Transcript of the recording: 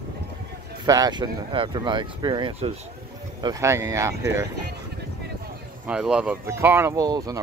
Fashioned after my experiences of hanging out here. My love of the carnivals and the